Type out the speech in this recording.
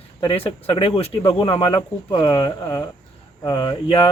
तर हे सगळे गोष्टी बघून आम्हाला खूप या.